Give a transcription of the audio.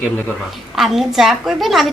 কেমনে করবা? আপনি যা কইবেন আমি।